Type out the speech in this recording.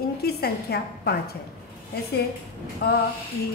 इनकी संख्या 5 है। ऐसे अ, ई,